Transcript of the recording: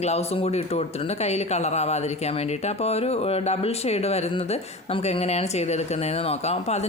ഗ്ലൗസും കൂടി ഇട്ട് കൊടുത്തിട്ടുണ്ട്, കയ്യിൽ കളറാവാതിരിക്കാൻ വേണ്ടിയിട്ട്. അപ്പോൾ ഒരു ഡബിൾ ഷെയ്ഡ് വരുന്നത് നമുക്ക് എങ്ങനെയാണ് ചെയ്തെടുക്കുന്നതെന്ന് നോക്കാം. അപ്പോൾ.